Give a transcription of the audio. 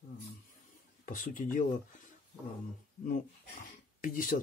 По сути дела, ну, 50.